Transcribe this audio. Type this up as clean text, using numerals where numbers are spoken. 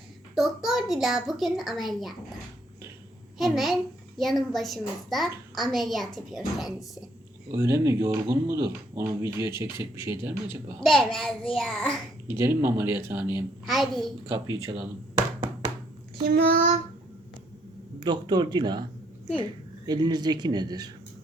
Doktor Dila bugün ameliyatta. Hemen yanın başımızda ameliyat yapıyor kendisi. Öyle mi? Yorgun mudur? Ona video çeksek bir şey der mi acaba? Demez ya. Gidelim mi ameliyathaneye? Hadi. Kapıyı çalalım. Kim o? Doktor Dila, Hı. elinizdeki nedir?